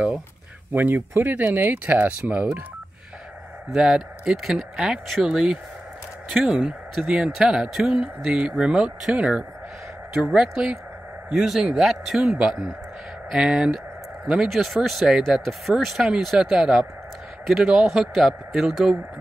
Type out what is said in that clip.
When you put it in ATAS mode, that it can actually tune to the antenna, tune the remote tuner directly using that tune button. And let me just first say that the first time you set that up, get it all hooked up, it'll go.